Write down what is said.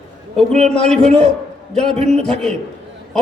ওগুলোর মালিক হলো যারা ভিন্ন থাকে।